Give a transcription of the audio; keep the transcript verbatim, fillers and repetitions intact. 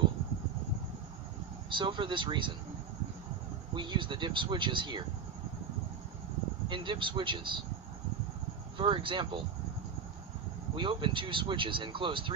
So for this reason, we use the dip switches here. In dip switches, for example, we open two switches and close three.